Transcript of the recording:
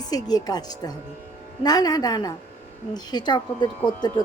গিয়ে কাচতে হবে। না না না না, সেটা আপনাদের করতে।